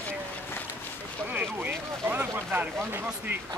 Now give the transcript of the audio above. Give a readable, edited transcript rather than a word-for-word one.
Lui, provate a guardare quando i vostri.